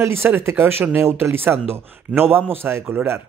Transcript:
Alisar este cabello neutralizando, no vamos a decolorar.